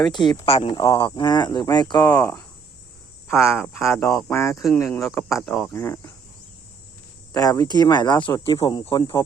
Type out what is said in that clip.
วิธีปั่นออกนะฮะหรือไม่ก็ ผ่าดอกมาครึ่งหนึ่งแล้วก็ปัดออกนะฮะ แต่วิธีใหม่ล่าสุดที่ผมค้นพบ